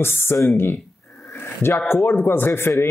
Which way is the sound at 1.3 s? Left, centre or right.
Left.